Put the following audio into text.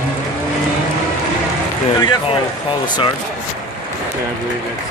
And Paul Lessard. Yeah, I believe it's.